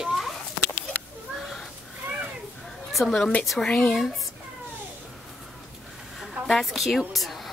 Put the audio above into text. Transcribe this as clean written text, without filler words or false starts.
Some little mitts for her hands. That's cute.